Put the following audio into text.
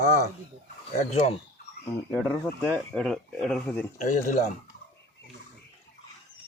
হ্যাঁ, একজন। এটার সাথে এটার উপর দিন। এই যে দিলাম।